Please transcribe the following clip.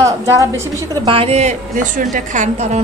যারা বেশি বেশি করে বাইরে রেস্টুরেন্টে খান তারা।